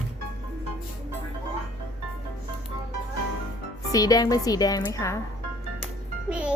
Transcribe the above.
สีแดงเป็นสีแดงไหมคะ ไม่